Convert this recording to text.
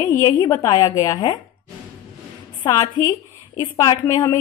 यही बताया गया है। साथ ही इस पाठ में हमें